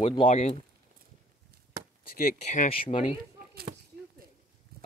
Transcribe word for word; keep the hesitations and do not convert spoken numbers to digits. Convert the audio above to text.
Wood logging to get cash money. Are you fucking stupid?